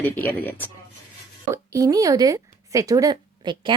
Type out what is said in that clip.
വിചാരിച്ചു. ഇനിയൊരു സെറ്റ് കൂടെ വെക്കാൻ.